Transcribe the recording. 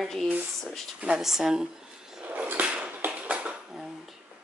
Allergies, so she took medicine, and